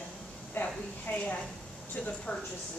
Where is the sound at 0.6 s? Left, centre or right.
Left.